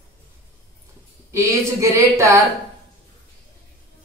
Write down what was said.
is greater.